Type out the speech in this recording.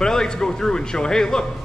But I like to go through and show, hey, look,